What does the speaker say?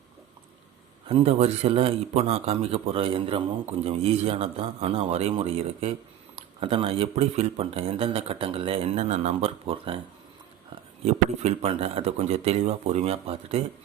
அந்த வரிசையில் இப்போ நான் காமிக்க போகிற எந்திரமும் கொஞ்சம் ஈஸியானது தான். ஆனால் வரைமுறை இருக்குது. அதை நான் எப்படி ஃபில் பண்ணுறேன், எந்தெந்த கட்டங்களில் என்னென்ன நம்பர் போடுறேன், எப்படி ஃபில் பண்ணுறேன், அதை கொஞ்சம் தெளிவாக பொறுமையாக பார்த்துட்டு.